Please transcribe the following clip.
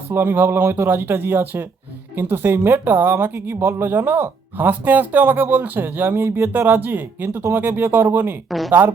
আমি ভাবলাম হয়তো রাজি টাজি আছে, কিন্তু সেই মেয়েটা আমাকে কি বললো জানো? হাসতে হাসতে আমাকে বলছে যে আমি এই বিয়েতে রাজি, কিন্তু তোমাকে বিয়ে করবো নি। তার।